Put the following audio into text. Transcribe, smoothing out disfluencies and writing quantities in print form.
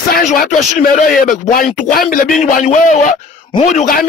Sanji watueshi numéro yebe bwanyi tukwambile binyi bwanyi wewe mudi ukambila.